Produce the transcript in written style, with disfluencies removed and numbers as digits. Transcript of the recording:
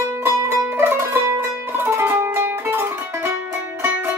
(no speech)